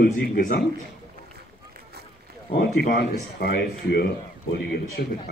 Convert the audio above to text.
7 gesamt. Und die Bahn ist frei für Olivia Rische mit.